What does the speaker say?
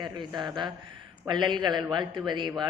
அருள்தாதா வள்ளல்கழல் வாழ்த்துவதே.